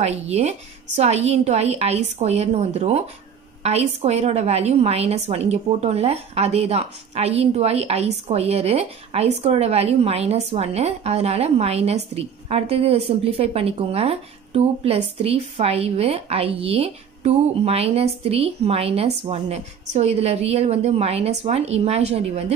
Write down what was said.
I. So I into I, I ஸ்கொயர்னு வந்துடும். ஐ ஸ்கொயரோட வேல்யூ -1. இங்கே போட்டோம்ல, அதே தான். I into I, I square. I ஸ்கொயரோட வேல்யூ -1, அதனால் -3. அடுத்தது சிம்பிளிஃபை பண்ணிக்கோங்க. 2 plus 3 5 i, 2 minus 3 minus 1. So இதில் ரியல் வந்து -1, இமேஜினரி வந்து.